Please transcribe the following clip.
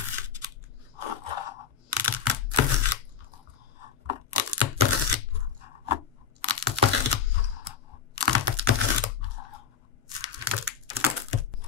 (no speech)